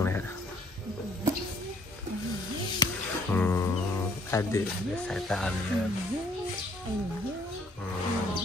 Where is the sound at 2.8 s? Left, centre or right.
Centre.